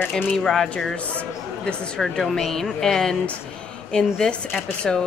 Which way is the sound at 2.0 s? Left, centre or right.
Centre.